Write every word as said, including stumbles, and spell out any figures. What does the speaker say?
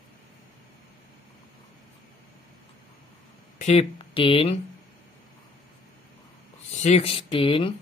fifteen, sixteen.